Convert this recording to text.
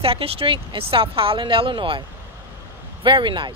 2nd Street in South Holland, Illinois. Very nice.